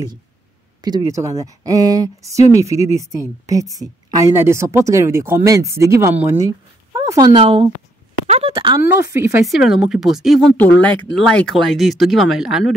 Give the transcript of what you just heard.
Peter Obi dey talk and say, sue me if you did this thing, petty. And they support Reno, they comment, they give am money. I'm not for now. I'm not, if I see Reno Omokri post, even to like this, to give am, I know.